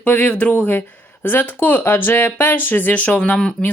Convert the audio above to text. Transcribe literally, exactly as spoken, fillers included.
Відповів другий. Заткуй, адже я перший зійшов на.